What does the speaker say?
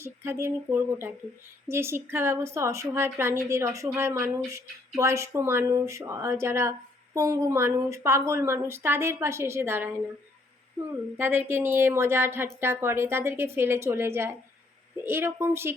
শিক্ষা দিয়ে আমি করবোটা কী? যে শিক্ষা ব্যবস্থা অসহায় প্রাণীদের, অসহায় মানুষ, বয়স্ক মানুষ, যারা পঙ্গু মানুষ, পাগল মানুষ, তাদের পাশে এসে দাঁড়ায় না। তাদেরকে নিয়ে মজা ঠাট্টা করে, তাদেরকে ফেলে চলে যায়। এরকম।